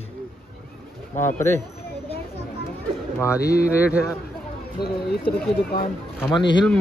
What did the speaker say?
बाप रे, भारी रेट है यार। देखो, इत्र की दुकान। हमन इही।